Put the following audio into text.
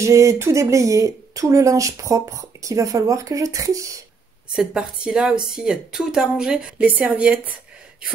J'ai tout déblayé, tout le linge propre qu'il va falloir que je trie. Cette partie-là aussi, il y a tout arrangé. Les serviettes, il faut